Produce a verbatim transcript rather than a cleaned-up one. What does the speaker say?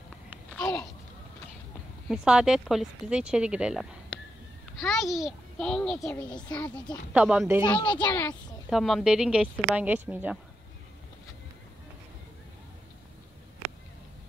Evet. Müsaade et polis bize, içeri girelim. Hayır. Sen geçebilirsin sadece. Tamam Derin. Sen geçemezsin. Tamam Derin geçsin, ben geçmeyeceğim.